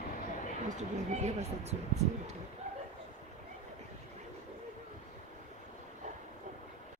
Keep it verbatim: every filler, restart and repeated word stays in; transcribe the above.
Musst du gleich mit ihr was dazu erzählt hat.